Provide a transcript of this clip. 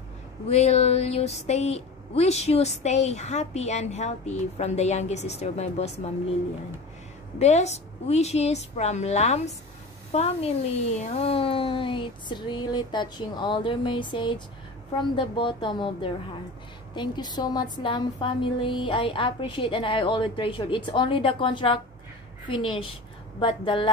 Will you stay? Wish you stay happy and healthy from the youngest sister of my boss, Ma'am Lilian. Best wishes from Lamb's family. Oh, it's really touching all their message from the bottom of their heart. Thank you so much, Lam family. I appreciate and I always treasure. It's only the contract finish, but the